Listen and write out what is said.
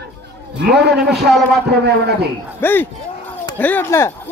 3 నిమిషాలు మాత్రమే ఉన్నది. వెయ్యట్లే.